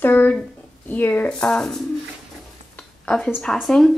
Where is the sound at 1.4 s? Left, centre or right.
Centre.